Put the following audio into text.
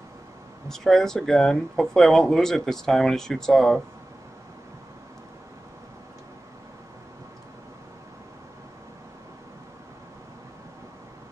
Let's try this again. Hopefully I won't lose it this time when it shoots off.